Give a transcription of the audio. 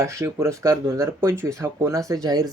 राष्ट्रीय पुरस्कार 2025 हा कोणास जाहीर?